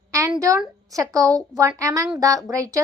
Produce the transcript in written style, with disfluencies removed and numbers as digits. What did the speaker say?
Anton Chekhov, one among the greatest.